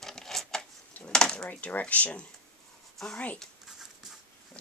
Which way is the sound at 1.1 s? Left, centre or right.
Centre.